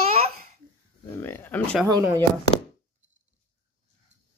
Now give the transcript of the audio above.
Wait a minute. I'm trying. Hold on, y'all.